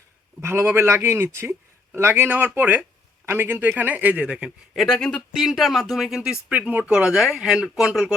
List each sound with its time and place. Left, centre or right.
0.4 s a man's voice: right; by 4.5 s centre
4.7 s speech: centre
5.3 s speech: centre